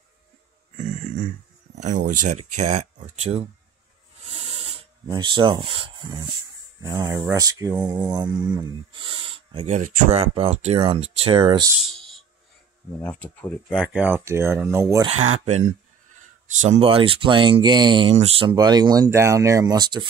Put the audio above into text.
I always had a cat or two myself. Now I rescue them, and I got a trap out there on the terrace. I'm going to have to put it back out there. I don't know what happened. Somebody's playing games. Somebody went down there and must have